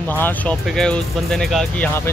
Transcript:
वहाँ शॉप पे गए, उस बंदे ने कहा कि यहाँ पे।